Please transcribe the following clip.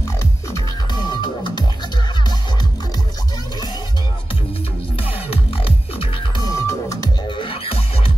(no speech)